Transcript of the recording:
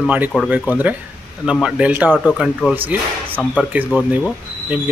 ಮಾಡಿ ಕೊಡಬೇಕು ಅಂದರೆ ನಮ್ಮ ಡೆಲ್ಟಾ ಆಟೋ ಕಂಟ್ರೋಲ್ಸ್ಗೆ ಸಂಪರ್ಕಿಸ್ಬೋದು ನೀವು. ನಿಮಗೆ.